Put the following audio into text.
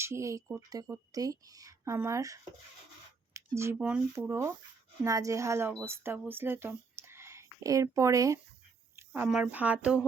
এই করতে করতেই আমার জীবন পুরো নাজেহাল অবস্থা, বুঝলে তো। এরপরে আমার ভাতও।